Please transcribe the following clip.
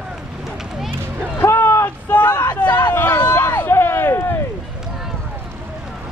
Come on, Southsea!